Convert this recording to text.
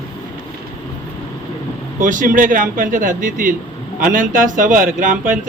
कोशिंबळे ग्रामपंचायत हद्दीतील अनंता सवर ग्रामपंचायत.